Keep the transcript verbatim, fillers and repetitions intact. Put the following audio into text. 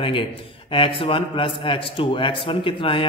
करेंगे x one plus x two, x one कितना है?